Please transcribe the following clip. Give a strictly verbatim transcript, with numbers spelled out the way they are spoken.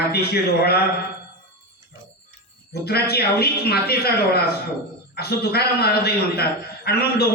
मातेशी डोहळा, पुत्राची आवडीच मातेचा डोळा असतो, असं तुकाराम महाराजही म्हणतात. आणि मग.